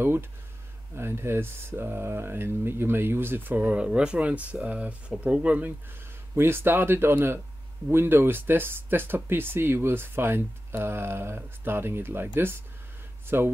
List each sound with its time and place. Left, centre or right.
0.0 s speech: right
6.3 s speech: right
13.3 s speech: right